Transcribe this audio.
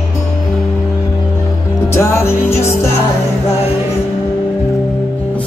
But darling, just dive right in.